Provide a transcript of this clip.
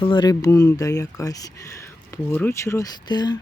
Флорибунда якась поруч росте.